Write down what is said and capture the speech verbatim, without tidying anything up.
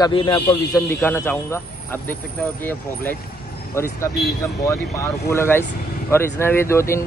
अभी मैं आपको विजन दिखाना चाहूँगा। आप देख सकते हो कि ये फॉग लाइट और इसका भी विजन बहुत ही पावरफुल है गाइस। और इसमें भी दो तीन।